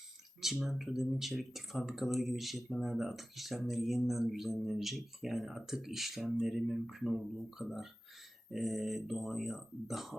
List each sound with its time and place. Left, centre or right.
0.5 s speech: centre